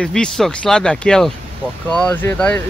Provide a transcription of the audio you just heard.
Visok, sladak, jel? Pa kaže da je